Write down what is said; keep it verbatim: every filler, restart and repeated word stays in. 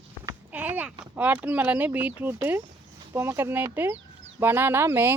Water melon, beetroot, pomegranate, banana, மேங்.